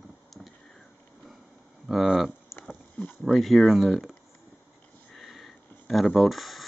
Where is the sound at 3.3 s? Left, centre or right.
Centre.